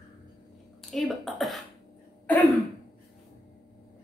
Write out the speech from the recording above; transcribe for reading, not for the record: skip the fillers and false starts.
এই।